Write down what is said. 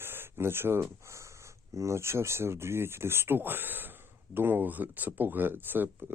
Начався в двигателі стук. Думав, цепок, цеп.